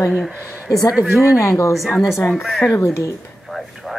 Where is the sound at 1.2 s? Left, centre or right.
Left.